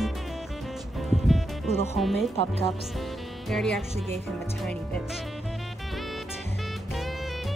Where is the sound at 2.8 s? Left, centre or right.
Centre.